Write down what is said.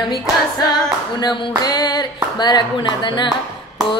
A mi casa, una mujer baracunatana.